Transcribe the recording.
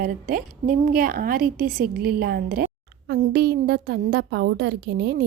ಬರುತ್ತೆ. ನಿಮಗೆ ಆ ರೀತಿ ಸಿಗಲಿಲ್ಲ ಅಂದರೆ ಅಂಗಡಿಯಿಂದ ತಂದ ಪೌಡರ್ಗೆ.